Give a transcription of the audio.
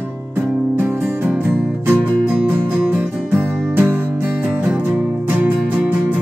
(no speech)